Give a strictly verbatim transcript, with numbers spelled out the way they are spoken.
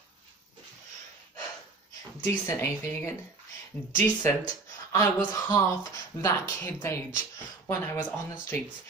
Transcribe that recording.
Decent, eh, Phegan? Decent? I was half that kid's age when I was on the streets.